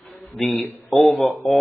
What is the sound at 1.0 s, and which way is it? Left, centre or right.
Speech, centre.